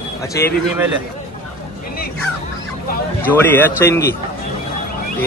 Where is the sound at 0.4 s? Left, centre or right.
Centre.